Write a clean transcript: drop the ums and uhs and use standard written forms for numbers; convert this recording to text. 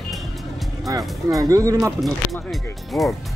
はい、Google マップ載ってませんけれども、